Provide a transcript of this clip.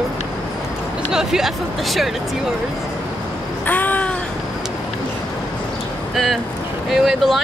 Just know if you F up the shirt, it's yours. Anyway, the line.